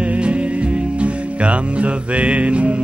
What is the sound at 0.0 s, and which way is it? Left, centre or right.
Music, right.